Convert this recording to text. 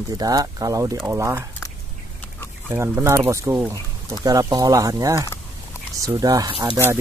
Tidak kalau diolah dengan benar bosku. Untuk cara pengolahannya sudah ada.